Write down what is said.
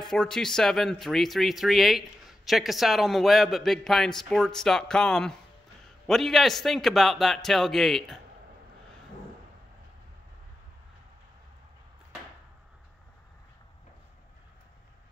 427-3338. Check us out on the web at bigpinesports.com. What do you guys think about that tailgate?